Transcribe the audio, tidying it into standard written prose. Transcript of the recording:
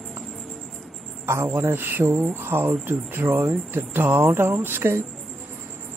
I want to show how to draw the downtown scape.